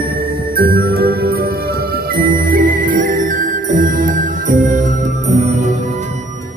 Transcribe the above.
(no speech)